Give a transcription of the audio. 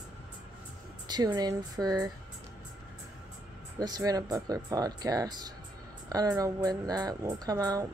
Tune in for the Savannah Buckler podcast. I don't know when that will come out,